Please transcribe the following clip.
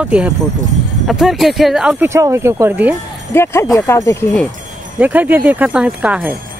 होती है फोटो। अब थोड़ के और पीछे हो के कर दिए, देखा दिया का देखी है, देखा दिया, देखता है तो का है।